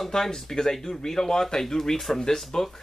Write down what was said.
Sometimes it's because I do read a lot. I do read from this book.